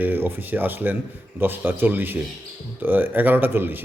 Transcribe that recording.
অফিসে আসলেন 10টা 40-এ, তো 11টা 40-এ।